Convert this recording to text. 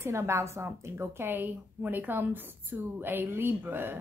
About something, okay? When it comes to a Libra.